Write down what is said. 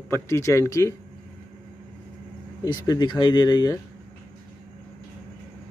पट्टी चैन की इस पे दिखाई दे रही है।